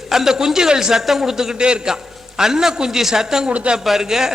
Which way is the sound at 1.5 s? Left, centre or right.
Right.